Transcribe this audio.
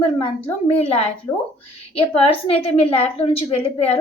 మంత్లో మీ లైఫ్లో ఏ పర్సన్ అయితే మీ లైఫ్లో నుంచి వెళ్ళిపోయారో.